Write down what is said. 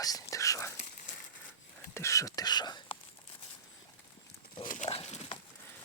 Ти що? Ти що, ти що?